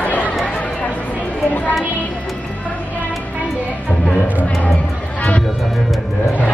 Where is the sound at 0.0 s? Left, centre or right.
Left.